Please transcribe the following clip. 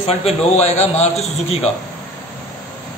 Front पे लोगो आएगा Maruti Suzuki का।